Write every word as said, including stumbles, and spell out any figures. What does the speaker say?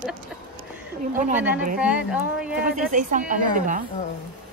Yung Oh, banana bread. Oh, yeah. Tapos isa-isang ano, di ba? Oo.